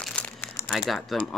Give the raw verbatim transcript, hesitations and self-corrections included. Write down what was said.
I got them.